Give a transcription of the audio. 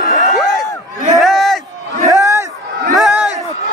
Yes! Yes! Yes!